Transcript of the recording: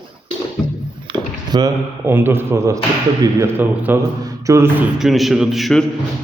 Və 14 kvadratlıq da bir yataq otağı. Görürsünüz, gün işığı düşür.